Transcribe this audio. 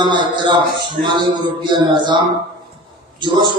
কেরাম, সম্মানীয় মুরব্বিয়ান আজম, যুব।